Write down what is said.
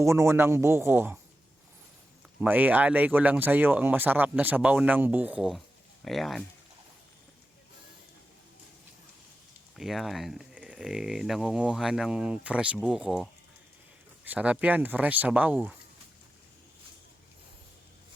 Puno ng buko. Maialay ko lang sa iyo ang masarap na sabaw ng buko. Ayan. Ayan. Eh, nangunguha ng fresh buko. Sarap yan, fresh sabaw.